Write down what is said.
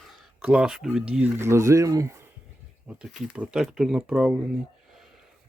Класно від'їздила зиму. Отакий протектор направлений.